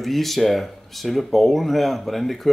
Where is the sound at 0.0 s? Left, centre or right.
Centre.